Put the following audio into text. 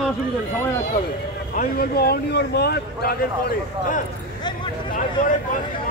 অসুবিধা নেই, সবাই হাত পাবে। আমি বলবো on your mark, তাদের পরে, হ্যাঁ, তারপরে।